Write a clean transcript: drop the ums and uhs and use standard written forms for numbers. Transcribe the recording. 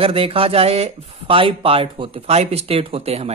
अगर देखा जाए 5 पार्ट होते, 5 स्टेट होते हैं।